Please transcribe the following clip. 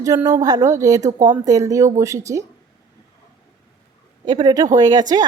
জন্য ভালো, যেহেতু কম তেল দিয়েও বসেছি। এরপর এটা হয়ে গেছে।